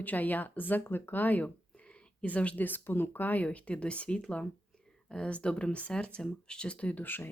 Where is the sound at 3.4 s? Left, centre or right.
Left.